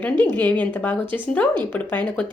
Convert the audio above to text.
చూడండి గ్రేవీ ఎంత బాగా వచ్చేసిందో. ఇప్పుడు పైన.